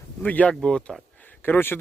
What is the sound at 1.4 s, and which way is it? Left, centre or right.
Speech, left.